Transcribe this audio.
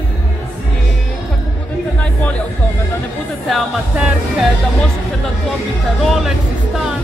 I kako budete najbolje u tome, da ne budete amaterke, da možete da dobite Rolex i stan.